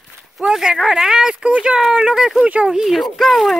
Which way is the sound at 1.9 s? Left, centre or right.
Centre.